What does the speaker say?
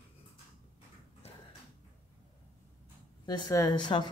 This is South.